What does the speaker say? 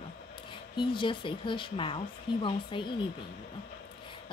He's just a hush mouth. He won't say anything.